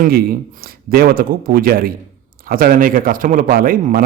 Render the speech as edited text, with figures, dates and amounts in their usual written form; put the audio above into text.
దేవతకు పూజారి. అతడు అనేక కష్టముల పాలై.